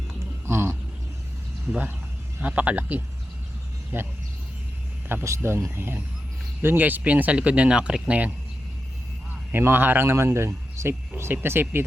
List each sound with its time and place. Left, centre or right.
0.4 s a sound: right
1.7 s speech: right
3.9 s speech: right
5.2 s speech: right; by 8.3 s centre
9.5 s speech: right